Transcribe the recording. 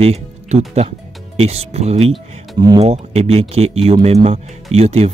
Tout espri mò, ebyen ke yo menm yo te.